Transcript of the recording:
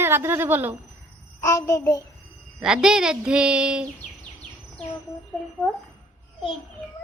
রাধে রাধে বলো। রাধে রাধে।